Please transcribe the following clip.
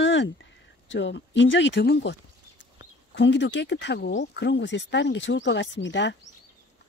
좀 인적이 드문 곳, 공기도 깨끗하고 그런 곳에서 따는 게 좋을 것 같습니다.